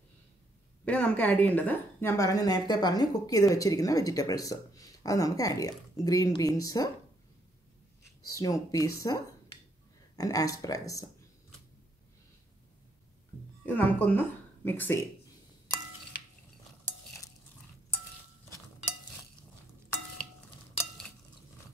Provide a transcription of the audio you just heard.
പിന്നെ നമുക്ക് ആഡ് ചെയ്യേണ്ടത് ഞാൻ നേരത്തെ പറഞ്ഞ് കുക്ക് ചെയ്ത് വെച്ചിരിക്കുന്ന വെജിറ്റബിൾസ്, അത് നമുക്ക് ആഡ് ചെയ്യാം. Green beans, snow peas and asparagus. ഇത് നമുക്കൊന്ന് മിക്സ് ചെയ്യാം.